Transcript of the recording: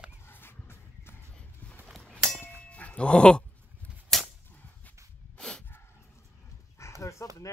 Oh. There's something there.